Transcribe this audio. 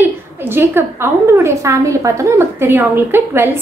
Jacob அவங்களுடைய ஃபேமிலியில் பார்த்தோம்னா நமக்கு தெரியும், அவங்களுக்கு 12.